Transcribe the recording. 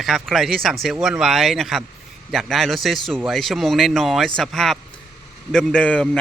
ครับใครที่สั่งเสียอ้วนไว้นะครับ อยากได้รถสวยๆชั่วโมงน้อยๆสภาพ เดิมๆ